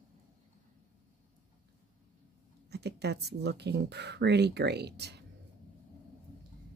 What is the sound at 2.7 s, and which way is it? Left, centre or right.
Speech, right.